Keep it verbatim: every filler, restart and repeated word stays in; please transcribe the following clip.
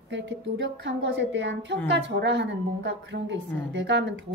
그러니까 이렇게 노력한 것에 대한 평가절하하는 뭔가 그런 게 있어요. 음. 내가 하면 더.